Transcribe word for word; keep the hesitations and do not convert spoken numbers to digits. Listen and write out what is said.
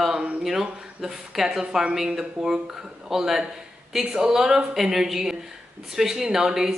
Um, you know, the cattle farming, the pork, all that takes a lot of energy, especially nowadays.